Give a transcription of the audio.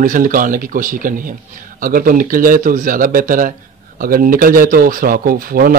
से निकालने की कोशिश करनी है। अगर तो निकल जाए तो ज़्यादा बेहतर है, अगर निकल जाए तो सुराख को फ़ौरन।